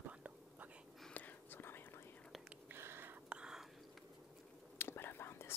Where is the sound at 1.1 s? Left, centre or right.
Left.